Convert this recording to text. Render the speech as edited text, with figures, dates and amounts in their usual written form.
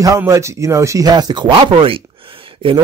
How much, you know, she has to cooperate in